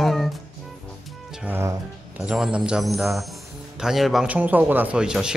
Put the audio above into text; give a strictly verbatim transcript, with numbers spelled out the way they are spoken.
자, 다정한 남자입니다. 다니엘 방 청소하고 나서 이제.